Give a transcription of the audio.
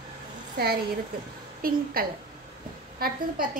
Saree இருக்குது, pink colour. அடுத்தது பார்த்தீங்கன்னா.